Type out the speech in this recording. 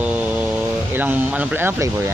Anong flavor yan?